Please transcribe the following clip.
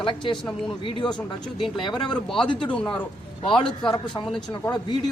Select చేసిన 3 videos ఉండొచ్చు. దీంట్లో ఎవరెవరు బాధితుడు ఉన్నారో వాళ్ళు తరపు సంబంధించిన కూడా వీడియో.